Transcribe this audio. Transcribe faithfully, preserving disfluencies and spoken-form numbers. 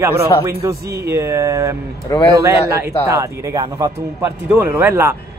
Però Esatto. Guendouzi, ehm, Rovella Rovella, e, e Tati. Tati, raga, hanno fatto un partitone. Rovella.